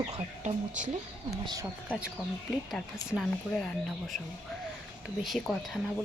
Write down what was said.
ঘরটা মুছলে আমার সব কাজ কমপ্লিট, তারপর স্নান করে রান্না বসাবো। তো বেশি কথা না বলে।